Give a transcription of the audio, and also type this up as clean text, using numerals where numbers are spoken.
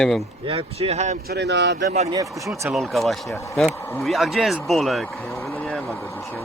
Nie wiem. Jak przyjechałem wczoraj na Demak, nie, w koszulce Lolka właśnie. No. On mówi, a gdzie jest Bolek? Ja mówię, no nie ma go dzisiaj.